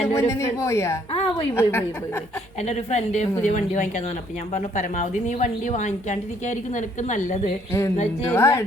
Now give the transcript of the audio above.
മുന്നേ നീ പോയാ? ആ, പോയി പോയി പോയി പോയി പോയി. എന്റെ ഒരു ഫ്രണ്ട് പുതിയ വണ്ടി വാങ്ങിക്കാന്ന് പറഞ്ഞപ്പോൾ ഞാൻ പറഞ്ഞു, പരമാവധി നീ വണ്ടി വാങ്ങിക്കാണ്ടിരിക്കായിരിക്കും നിനക്ക് നല്ലത്. എന്ന് വെച്ച് കഴിഞ്ഞാൽ.